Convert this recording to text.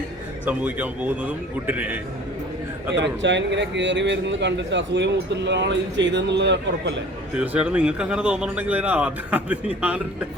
സംഭവിക്കാൻ പോകുന്നതും ഗുഡിനെ. അത്രേ ഉള്ളൂ. അച്ചായൻ ഇങ്ങനെ കയറി വരുന്നത് കണ്ടിട്ട് അസൂയ മൂത്തുള്ളതാണ് ഇത് ചെയ്തതെന്നുള്ളത് ഉറപ്പല്ലേ? തീർച്ചയായിട്ടും നിങ്ങൾക്ക് അങ്ങനെ തോന്നുന്നുണ്ടെങ്കിൽ അതിന് ഞാനൊരു.